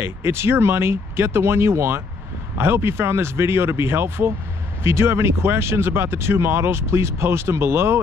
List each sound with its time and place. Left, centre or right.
0.0 s speech: right